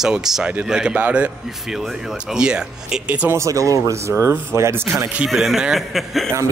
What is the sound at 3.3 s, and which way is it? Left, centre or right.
Speech, right.